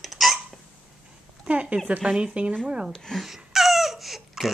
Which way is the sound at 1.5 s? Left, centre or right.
Right.